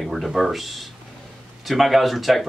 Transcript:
We're diverse. Two of my guys are tech.